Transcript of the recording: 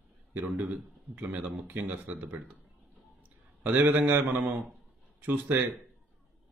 ఈ రెండు వీటి మీద ముఖ్యంగా శ్రద్ధ పెడుతూ, అదేవిధంగా మనము చూస్తే.